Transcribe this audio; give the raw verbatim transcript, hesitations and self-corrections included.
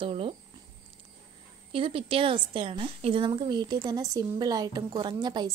ഇത് പിറ്റേ ദിവസത്തെയാണ്. ഇത് നമുക്ക് വീട്ടിൽ തന്നെ സിമ്പിളായിട്ടും കുറഞ്ഞ പൈസ.